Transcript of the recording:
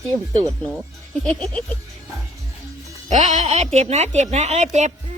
จิ้มตูดหนู เออเออเออเจ็บนะ เจ็บนะ เออ เจ็บ